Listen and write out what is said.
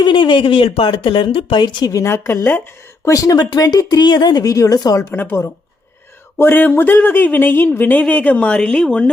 வினை வேகவியல் பாடத்திலிருந்து பயிற்சி வினாக்கள்ல question number 23 தான் இந்த வீடியோவில் சால்வ் பண்ண போகிறோம். ஒரு முதல் வகை வினையின் வினைவேக மாறிலி 1.